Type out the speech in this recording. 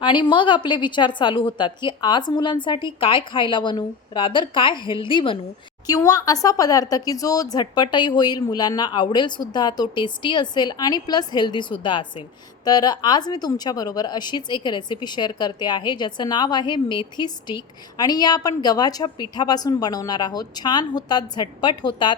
आणि मग आपले विचार चालू होतात की आज मुलांसाठी काय खायला बनवू, रादर काय हेल्दी बनवू किंवा असा पदार्थ की जो झटपटही होईल, मुलांना आवडेलसुद्धा, तो टेस्टी असेल आणि प्लस हेल्दीसुद्धा असेल. तर आज मी तुमच्याबरोबर अशीच एक रेसिपी शेअर करते आहे, ज्याचं नाव आहे मेथी स्टिक आणि या आपण गव्हाच्या पिठापासून बनवणार आहोत. छान होतात, झटपट होतात.